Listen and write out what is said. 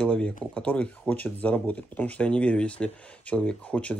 Человеку, который хочет заработать. Потому что я не верю, если человек хочет.